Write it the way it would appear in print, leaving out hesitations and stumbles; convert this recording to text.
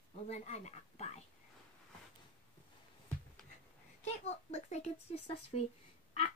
Well, then I'm out. Bye. Okay, well, looks like it's just us three.